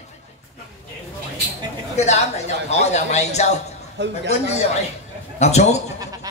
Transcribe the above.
Cái đám này dòng họ nhà mày sao? Mày quýnh đi vậy mày. Nằm xuống.